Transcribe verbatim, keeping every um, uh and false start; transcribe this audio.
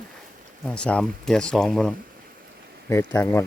มาสามเหลือสองบ่เนาะ เหลือจากงวด